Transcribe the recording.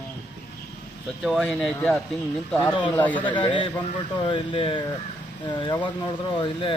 ಸ್ವಚ್ಛ ವಾಹಿನಿ ಐತೆ, ಆ ತಿಂಗ್ ನಿಂತು 6 ತಿಂಗಳಾಗಿದೆ. ಗಾಡಿ ಬಂದ್ಬಿಟ್ಟು ಇಲ್ಲಿ ಯಾವಾಗ ನೋಡಿದ್ರು ಇಲ್ಲೇ.